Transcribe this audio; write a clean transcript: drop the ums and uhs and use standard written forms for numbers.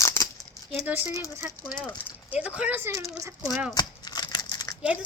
얘도 슬리브 샀고요. 얘도 컬러 슬리브 샀고요. 얘도.